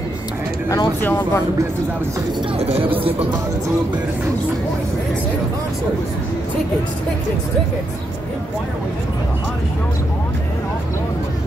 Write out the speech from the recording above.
I don't see Olive Garden. If I ever slip up into a better situation. Concerts. Tickets, tickets, tickets. Inquire within for the hottest shows on and off Broadway.